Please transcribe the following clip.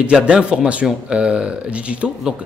Médias d'information digitaux. Donc,